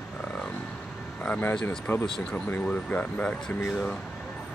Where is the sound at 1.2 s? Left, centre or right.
Centre.